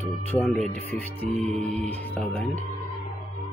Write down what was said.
250,000.